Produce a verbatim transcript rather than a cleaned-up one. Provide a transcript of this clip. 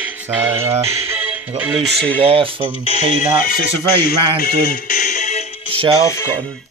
So uh, I've got Lucy there from Peanuts. It's a very random shelf. Got a